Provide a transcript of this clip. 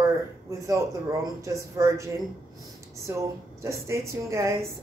Or without the rum, just virgin. So just stay tuned, guys.